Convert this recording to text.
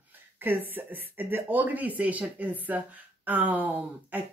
Because the organization is a